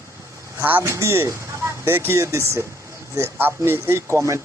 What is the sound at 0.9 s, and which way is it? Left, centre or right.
Speech, right.